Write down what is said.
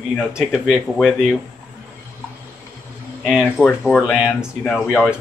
You know, take the vehicle with you. And of course, Borderlands, you know, we always